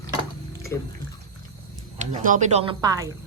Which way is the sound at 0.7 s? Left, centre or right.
Centre.